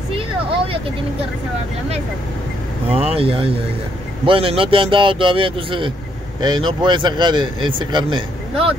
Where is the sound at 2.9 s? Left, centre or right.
Right.